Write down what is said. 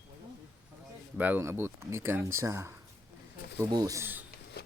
Bagong abot gikan sa ubos.